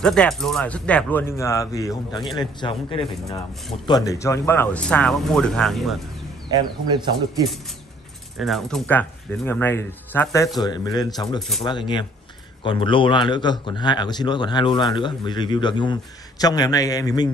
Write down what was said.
Rất đẹp, lô này rất đẹp luôn, nhưng vì hôm tháng nhẽ lên sóng cái đây phải một tuần để cho những bác nào ở xa bác mua được hàng, nhưng mà em lại không lên sóng được kịp, nên là cũng thông cảm. Đến ngày hôm nay sát Tết rồi mới lên sóng được cho các bác anh em. Còn một lô loa nữa cơ, còn hai, xin lỗi, còn hai lô loa nữa mới review được. Nhưng trong ngày hôm nay em Minh.